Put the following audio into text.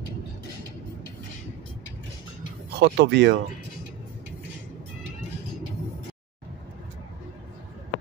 Chotoville.